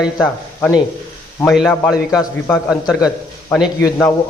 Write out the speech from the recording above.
અને મહિલા બાળ વિકાસ વિભાગ અંતર્ગત અનેક યોજનાઓ.